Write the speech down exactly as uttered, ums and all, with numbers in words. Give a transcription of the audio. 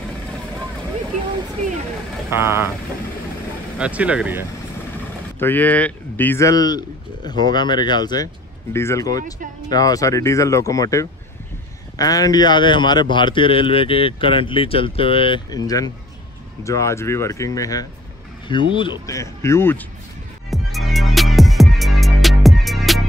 हाँ अच्छी लग रही है। तो ये डीजल होगा मेरे ख्याल से, diesel coach, sorry diesel locomotive. And ये आ गए हमारे भारतीय रेलवे के करंटली चलते हुए इंजन जो आज भी वर्किंग में है। ह्यूज होते हैं, ह्यूज।